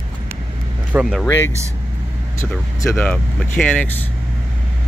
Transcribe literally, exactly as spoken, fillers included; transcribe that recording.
From the rigs to the to the mechanics.